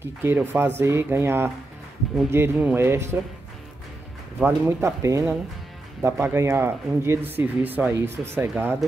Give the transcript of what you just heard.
Que queiram fazer, ganhar um dinheirinho extra. Vale muito a pena, né? Dá para ganhar um dia de serviço aí, sossegado.